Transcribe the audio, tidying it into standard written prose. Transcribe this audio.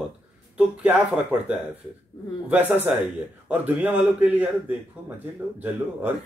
तो क्या फर्क पड़ता है फिर, वैसा सा है ये। और दुनिया वालों के लिए यार देखो, मजे लो, जलो और।